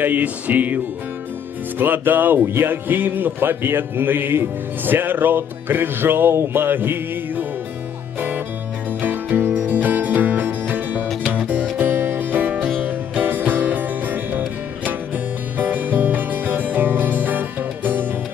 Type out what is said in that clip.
Сіл. Складаў я гімн пабедны сярод крыжоў магіл.